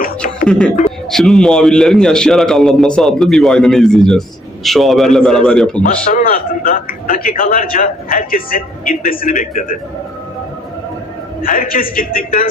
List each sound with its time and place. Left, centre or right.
1.1 s a man's voice: centre
5.8 s a man's voice: left
11.4 s a man's voice: left